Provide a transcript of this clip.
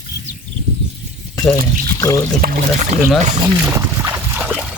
তো দেখুন বন্ধুরা, মাছ।